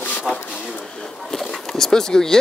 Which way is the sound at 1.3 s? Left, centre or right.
Centre.